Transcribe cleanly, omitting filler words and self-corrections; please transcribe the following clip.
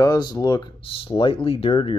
Does look slightly dirtier.